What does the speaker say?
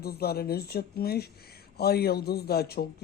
Yıldızlarınız çıkmış. Ay yıldız da çok.